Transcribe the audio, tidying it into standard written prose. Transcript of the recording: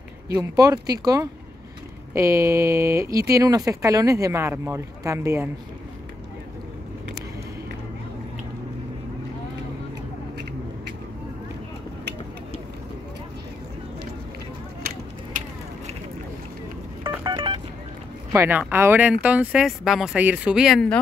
Y un pórtico, y tiene unos escalones de mármol también. Bueno, ahora entonces vamos a ir subiendo.